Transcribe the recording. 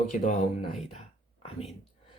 기도하옵나이다. 아멘.